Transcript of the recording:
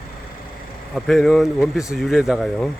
앞에는 원피스 유리에다가요.